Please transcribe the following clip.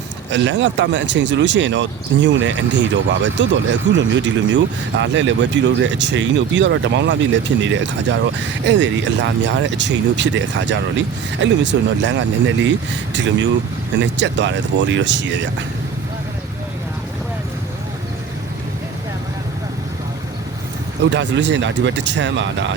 လမ်းကသာမန်အချိန်ဆိုလို့ရှိရင်တော့မြို့နယ်အနေတော်ပါပဲ။တွတ်တော်လည်းအခုလိုမျိုးဒီလိုမျိုးလှည့်လည်ပွဲပြုလုပ်တဲ့အချိန်တို့ပြီးတော့တပေါင်းလပြည့်လည်းဖြစ်နေတဲ့အခါကျတော့ဧည့်သည်တွေအလာများတဲ့အချိန်တို့ဖြစ်တဲ့အခါကျတော့လေအဲ့လိုမျိုးဆိုရင်တော့လမ်းကနည်းနည်းလေးဒီလိုမျိုးနည်းနည်းကျပ်သွားတဲ့သဘောလေးတော့ရှိရဗျ။ဟုတ်ဒါဆိုလို့ရှိရင်ဒါဒီဘက်တစ်ခြမ်းမှာဒါ